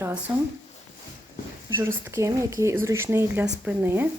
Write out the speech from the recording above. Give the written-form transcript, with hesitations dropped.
Матрасом жорстким, який зручний для спини.